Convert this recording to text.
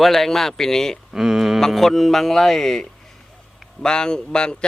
ว่าแรงมากปีนี้ บางคนบางไร่ บางเจ้า